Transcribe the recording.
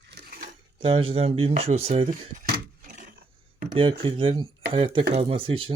Daha önceden bilmiş olsaydık diğer kedilerin hayatta kalması için.